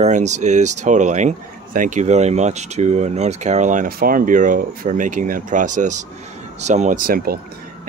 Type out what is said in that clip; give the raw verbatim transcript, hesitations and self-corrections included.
Insurance is totaling. Thank you very much to North Carolina Farm Bureau for making that process somewhat simple.